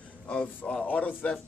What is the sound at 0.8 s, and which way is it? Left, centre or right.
Speech, left.